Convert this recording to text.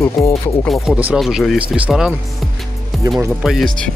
Около входа сразу же есть ресторан, где можно поесть.